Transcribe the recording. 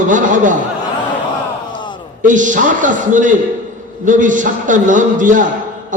মারহাবা। এই সাত আসমানে নবীর সাতটা নাম দিয়া।